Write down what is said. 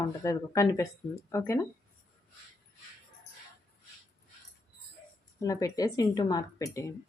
ఉంటుంది, అది కనిపిస్తుంది. ఓకేనా? ఇలా పెట్టేసి ఇంటూ మార్క్ పెట్టేయండి.